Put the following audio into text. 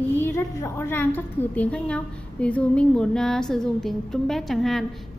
Ghi rất rõ ràng các thứ tiếng khác nhau. Ví dụ mình muốn sử dụng tiếng trumpet chẳng hạn.